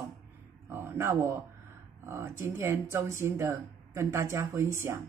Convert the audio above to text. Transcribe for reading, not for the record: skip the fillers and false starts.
哦，那我今天衷心的跟大家分享。